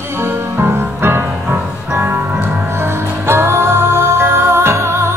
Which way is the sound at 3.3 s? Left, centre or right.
Right.